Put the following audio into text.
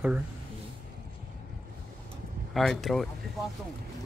Alright, throw it.